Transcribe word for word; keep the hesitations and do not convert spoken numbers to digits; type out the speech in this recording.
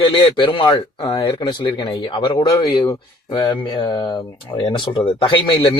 பெருமாள், அஹ், ஏற்கனவே சொல்லியிருக்கேனே, அவர் கூட அஹ், அஹ், என்ன சொல்றது, தகைமையில.